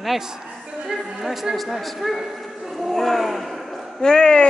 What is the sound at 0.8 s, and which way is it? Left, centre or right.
A man's voice, centre.